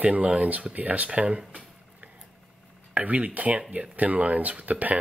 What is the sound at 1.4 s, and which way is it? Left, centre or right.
Speech, centre.